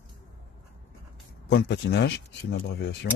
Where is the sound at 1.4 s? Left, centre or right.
Left.